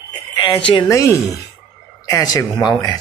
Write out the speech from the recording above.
ऐसे नहीं, ऐसे घुमाओ, ऐसे।